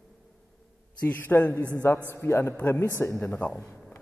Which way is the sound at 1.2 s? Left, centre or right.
Left.